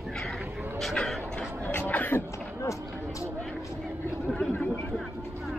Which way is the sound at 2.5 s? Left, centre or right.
Left.